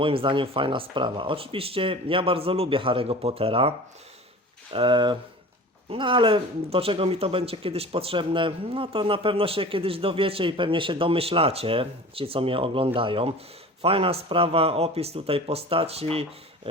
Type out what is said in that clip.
Moim zdaniem fajna sprawa. Oczywiście ja bardzo lubię Harry'ego Pottera. No ale do czego mi to będzie kiedyś potrzebne? No to na pewno się kiedyś dowiecie i pewnie się domyślacie, ci co mnie oglądają. Fajna sprawa, opis tutaj postaci.